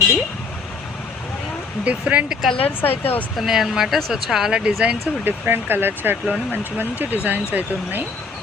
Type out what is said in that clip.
Different colours అయితే వస్తున్నాయి అన్నమాట. సో చాలా designs, different colour చార్ట్లోని మంచి మంచి డిజైన్స్ అయితే ఉన్నాయి.